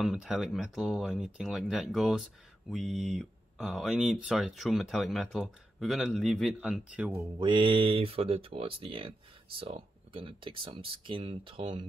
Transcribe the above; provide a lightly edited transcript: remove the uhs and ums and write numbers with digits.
Metallic metal or anything like that goes, through metallic metal, we're gonna leave it until we're way further towards the end. So we're gonna take some skin tone.